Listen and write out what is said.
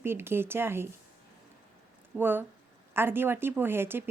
पीठ घ्यायचे आहे व अर्धी वाटी पोह्याचे.